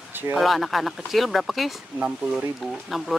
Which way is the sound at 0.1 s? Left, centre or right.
Right.